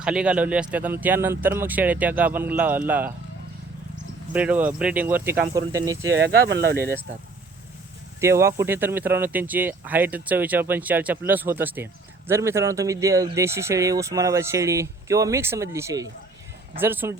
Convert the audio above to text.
खाली घालवले असतात आणि त्यानंतर मग शेळ्या त्या गाभण ला ला ब्रिडिंगवरती काम करून त्यांनी शेळ्या गाभण लावलेल्या असतात. तेव्हा कुठे तर मित्रांनो त्यांची हाईट 44-45च्या प्लस होत असते. जर मित्रांनो तुम्ही देशी शेळी, उस्मानाबाद शेळी किंवा मिक्समधली शेळी जर.